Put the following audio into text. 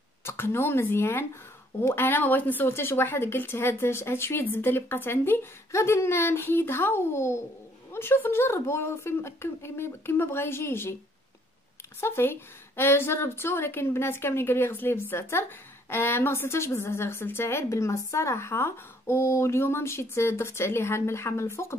تقنو مزيان. وأنا ما بغيت نسول حتى شي واحد، قلت هاد شوية الزبدة اللي بقات عندي غادي نحيدها ونشوف نجربو كما بغى يجي يجي. صافي جربته، ولكن البنات كاملين قالوا لي غسليه بالزعتر. ما غسلتهاش بالزعتر، غسلتها غير بالماء الصراحة. واليوم مشيت ضفت عليها الملحة من الفوق.